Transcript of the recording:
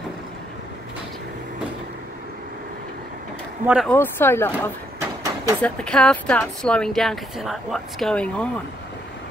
And what I also love is that the car starts slowing down because they're like, what's going on?